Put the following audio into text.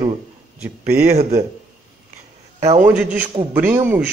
De perda. É onde descobrimos